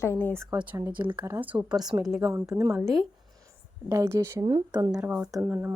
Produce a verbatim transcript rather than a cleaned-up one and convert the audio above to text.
అయినా వేసుకోవచ్చండి జీలకర్ర, సూపర్ స్మెల్గా ఉంటుంది, మళ్ళీ డైజెషన్ తొందరగా అవుతుంది అన్నమాట.